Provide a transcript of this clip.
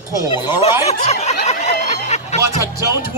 Call, all right? But I don't.